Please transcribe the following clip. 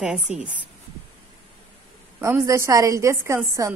Acontece isso. Vamos deixar ele descansando.